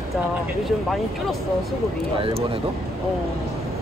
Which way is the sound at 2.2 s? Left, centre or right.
Centre.